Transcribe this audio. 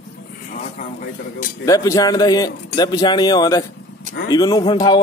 हाँ, काम का ही तड़के उठे। दे पिछाण दे, ये दे पिछाण ये हो, देख। इब नू फंठा।